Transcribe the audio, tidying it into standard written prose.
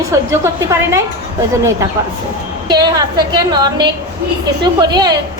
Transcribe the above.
সহ্য করতে পারি নাই, ওই জন্য এটা করছে। কে আছে কেন অনেক কিছু করে।